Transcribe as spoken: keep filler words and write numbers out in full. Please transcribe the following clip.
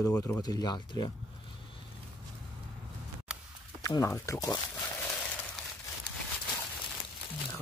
Dove trovate gli altri, eh. Un altro qua.